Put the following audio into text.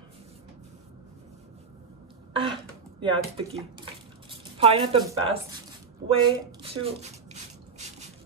Yeah, it's sticky. Probably not the best way to.